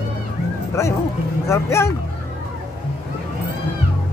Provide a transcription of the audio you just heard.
Try mo. Masarap yan.